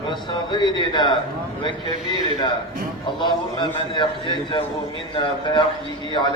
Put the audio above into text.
Ve sagirina ve kebirina. Allahümme men ehyeytehu minna fe ahyihi.